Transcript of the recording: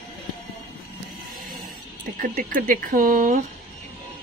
ଦେଖ, ଦେଖ, ଦେଖ।